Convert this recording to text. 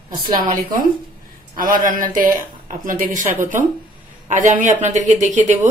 আসসালামু আলাইকুম, আমার রান্নাতে আপনাদেরকে স্বাগতম। আজ আমি আপনাদেরকে দেখিয়ে দেব।